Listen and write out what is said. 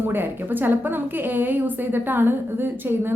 കൂടെ ആയിരിക്കും. അപ്പോൾ ചിലപ്പോൾ നമുക്ക് AI use ചെയ്തിട്ടാണ് ഇത് ചെയ്യുന്നത്.